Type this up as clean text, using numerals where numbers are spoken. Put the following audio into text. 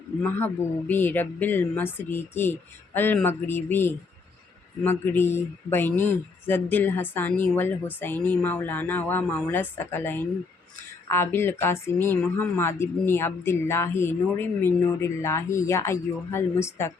মাহবুবি রব্বিল মাশরিকি ওয়াল মাগরিবাইনি জাদ্দিল হাসানি ওয়াল হুসাইনি মাওলানা ওয়া মাওলাস সাকালাইনি আবিল কাসিমি মুহাম্মদ ইবনি আবদুল্লাহি নূরিম মিন নূরিল্লাহি ইয়া আইয়ুহাল মুস্তাক।